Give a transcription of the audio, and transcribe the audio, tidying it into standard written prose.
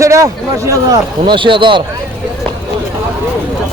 এটা 79,000।